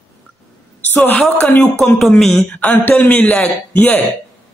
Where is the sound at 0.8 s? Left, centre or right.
Left.